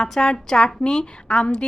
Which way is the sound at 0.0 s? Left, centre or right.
Centre.